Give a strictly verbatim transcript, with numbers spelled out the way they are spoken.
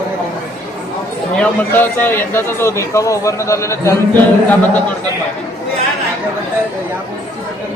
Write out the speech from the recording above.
आणि या मंडळाचा यंदाचा जो देखावा उभारण्यात आलेला आहे, त्या- त्याबद्दल थोडक्यात माहिती. माझ्याबद्दल या गोष्टीबद्दल.